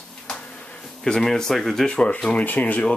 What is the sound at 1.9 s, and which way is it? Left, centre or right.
Speech, left.